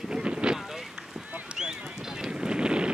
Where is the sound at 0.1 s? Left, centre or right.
Right.